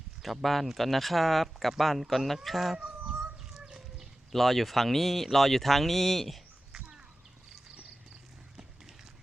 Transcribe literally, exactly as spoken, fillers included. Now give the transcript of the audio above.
กลับบ้านก่อนนะครับ กลับบ้านก่อนนะครับ รออยู่ฝั่งนี้ รออยู่ทางนี้